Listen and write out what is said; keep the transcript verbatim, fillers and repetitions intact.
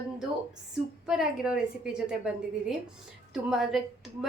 ಒಂದು ಸೂಪರ್ ಆಗಿರೋ ರೆಸಿಪಿ ಜೊತೆ ಬಂದಿದ್ದೀನಿ. ತುಂಬ ಅಂದರೆ ತುಂಬ.